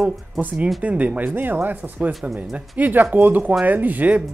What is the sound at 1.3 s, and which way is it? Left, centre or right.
Speech, right.